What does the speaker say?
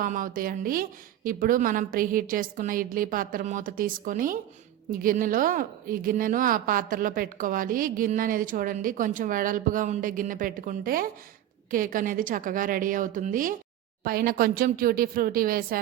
Form అవుతాయండి. ఇప్పుడు మనం ప్రీహీట్ చేసుకున్న ఇడ్లీ పాత్ర మూత తీసుకొని ఈ గిన్నెను ఆ పాత్రలో పెట్టుకోవాలి. గిన్నె అనేది చూడండి, కొంచెం వెడల్పుగా ఉండే గిన్నె పెట్టుకుంటే కేక్ అనేది చక్కగా రెడీ అవుతుంది. పైన కొంచెం ట్యూటీ ఫ్రూటీ వేసాను.